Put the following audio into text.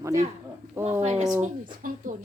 วันนี้ โอ้ สองตัว